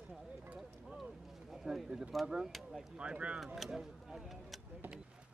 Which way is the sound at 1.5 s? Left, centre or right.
Centre.